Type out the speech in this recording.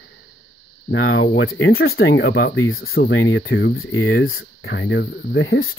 Now, what's interesting about these Sylvania tubes is kind of the history.